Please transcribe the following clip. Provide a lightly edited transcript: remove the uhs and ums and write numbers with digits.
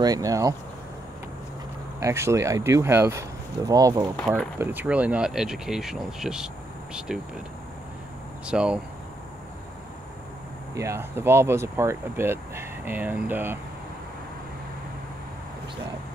Right now, actually, I do have the Volvo apart, but it's really not educational. It's just stupid. So, yeah, the Volvo's apart a bit, and there's that.